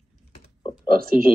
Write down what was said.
Si j'ai